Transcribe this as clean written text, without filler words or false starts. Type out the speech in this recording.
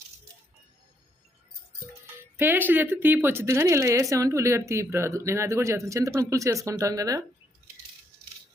Paste చేస్తే తీపి వచ్చింది, కానీ ఇలా వేసామంటే ఉల్లిగడ్డ తీపి రాదు. నేను అది కూడా చేస్తాను. చింతపండు పులుసు చేసుకుంటాం కదా.